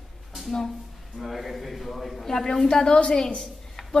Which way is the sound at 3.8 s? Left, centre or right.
Centre.